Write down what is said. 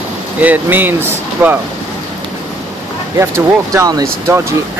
It means, well, you have to walk down these dodgy